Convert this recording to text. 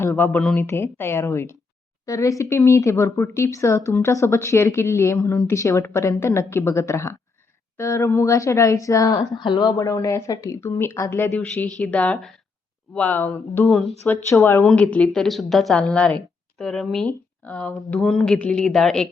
हलवा बनवून इथे तयार होईल. तर रेसिपी मी इथे भरपूर टिप्स तुमच्यासोबत शेअर केलेली आहे, म्हणून ती शेवटपर्यंत नक्की बघत राहा. तर मुगाच्या डाळीचा हलवा बनवण्यासाठी तुम्ही आदल्या दिवशी ही डाळ धुवून स्वच्छ वाळवून घेतली तरीसुद्धा चालणार आहे. तर मी धुवून घेतलेली डाळ एक.